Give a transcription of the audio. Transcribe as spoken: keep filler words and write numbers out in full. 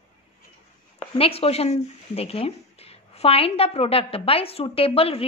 Next question देखिए, find the product by suitable.